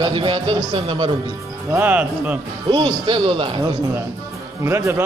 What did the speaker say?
De todos estão na Marumbi. Ah, tá bom. O celular. O celular. Um grande abraço.